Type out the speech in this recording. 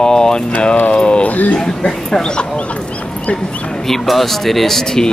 Oh no. He busted his teeth.